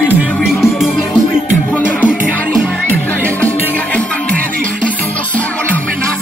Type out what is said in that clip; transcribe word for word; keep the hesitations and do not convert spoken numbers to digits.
Heavy, W y Tempo en el Bulgari. Las tarjetas negras están ready. Nosotros somos la amenaza.